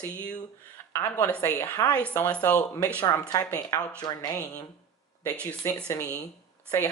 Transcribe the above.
To you, I'm going to say, hi, so-and-so. Make sure I'm typing out your name that you sent to me. Say,